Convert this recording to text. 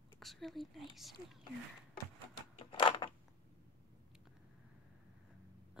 Looks really nice in here.